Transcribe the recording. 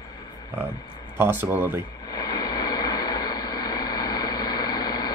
Possibility.